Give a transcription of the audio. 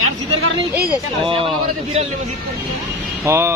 এই যে। ও।